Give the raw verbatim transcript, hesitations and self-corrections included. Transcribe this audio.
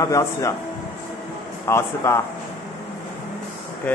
要不要吃啊？好，吃吧。OK。